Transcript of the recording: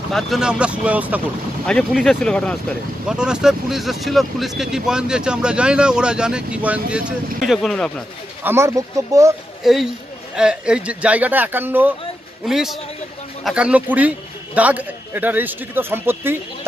তার জন্য আমরা সুব্যবস্থা করব। আজকে পুলিশ এসেছিল ঘটনাস্থলে? ঘটনাস্থলে পুলিশ এসেছিল, পুলিশকে কি বয়ান দিয়েছে আমরা জানি না, ওরা জানে কি বয়ান দিয়েছে। অভিযোগ বলুন আপনার। আমার বক্তব্য এই জায়গাটা 51-19 51-20 দাগ, এটা রেজিস্ট্রিকৃত সম্পত্তি।